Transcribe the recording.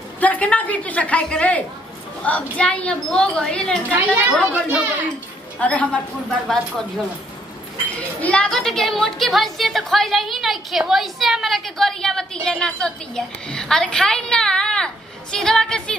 तोरा केना दी से खाए के रे? अब जाई, अब हो गइल। हो गइल, हो गइल। अरे हमार कुल बर्बाद कर दिहल। लागत के मोटकी भैंसिया तो खइले ही नहीं खे, वैसे हमरा के गरियावती है ना सोती है। अरे खाई ना सीधवा के।